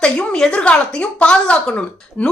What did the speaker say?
எதிர்காலத்தையும் பாதுகாக்கணும்.